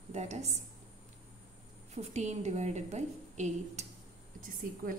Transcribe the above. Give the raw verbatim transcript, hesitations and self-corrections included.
That is fifteen divided by eight, which is equal.